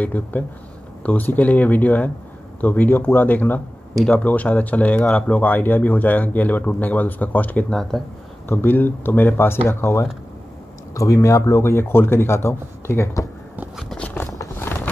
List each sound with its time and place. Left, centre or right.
0.0 s speech: left
7.9 s speech: centre
8.5 s speech: left
11.0 s speech: left
13.9 s a sound: centre